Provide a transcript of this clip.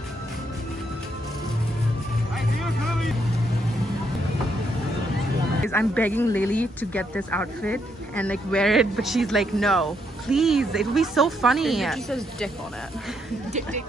I'm begging Lily to get this outfit and like wear it, but she's like, no, please, it'll be so funny. It literally says dick on it. Dick, dick.